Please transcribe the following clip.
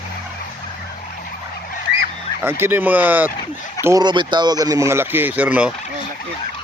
Ang kini mga turo may tawag ani mga laki, sir, no? Oh, laki.